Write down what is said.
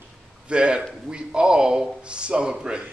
that we all celebrate.